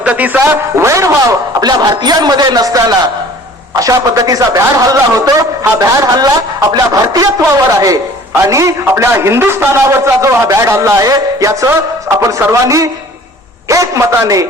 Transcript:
पद्धतीचा वैरभाव आपल्या भारतीयांमध्ये नसताना अशा पद्धतीचा भ्याड हल्ला होतो. हा भ्याड हल्ला आपल्या भारतीयत्वावर आहे आणि आपल्या हिंदुस्थानावरचा जो हा भ्याड हल्ला आहे, याचं आपण सर्वांनी एकमताने.